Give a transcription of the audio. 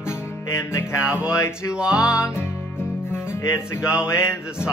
In the cowboy too long, it's a going to.